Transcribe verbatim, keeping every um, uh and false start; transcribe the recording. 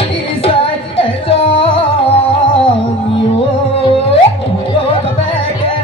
চাই এজনী। বাপেকে।